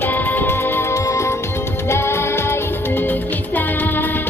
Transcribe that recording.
が大好きさ。